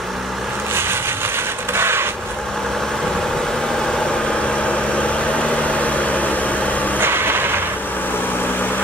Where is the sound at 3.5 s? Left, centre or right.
Centre; by 7.0 s left.